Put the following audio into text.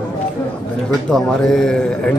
Benefit तो हमारे।